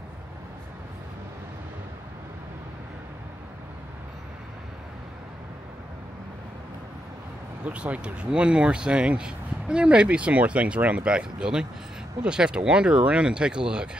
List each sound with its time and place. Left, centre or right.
7.6 s speech: centre